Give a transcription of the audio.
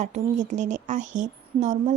लाटून घेतलेले आहेत. नॉर्मल.